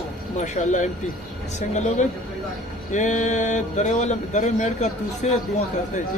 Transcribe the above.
माशाल्लाह MT single हो गई। ये दरे वाला दरे मेड़ का से धुआं करता है।